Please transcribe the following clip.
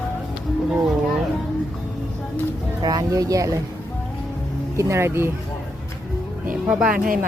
โอ้โห ร้านเยอะแยะเลย กินอะไรดี นี่พ่อบ้านให้มา